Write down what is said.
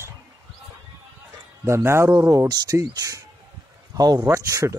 The narrow roads teach how wretched.